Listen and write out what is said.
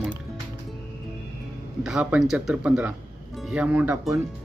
10 75 15 ही amount आपण.